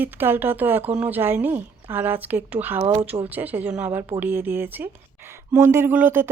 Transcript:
শীতকালটা তো এখনও যায়নি, আর আজকে একটু হাওয়াও চলছে, সেজন্য আবার পরিয়ে দিয়েছি। মন্দিরগুলোতে তো।